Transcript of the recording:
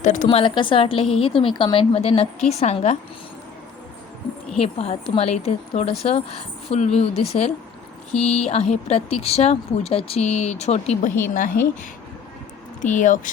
तर तुम्हाला कसं वाटलं हेही तुम्ही कमेंटमध्ये नक्की सांगा. हे पहा, तुम्हाला इथे थोडंसं फुल व्ह्यू दिसेल. ही आहे प्रतीक्षा, पूजाची छोटी बहीण आहे ती.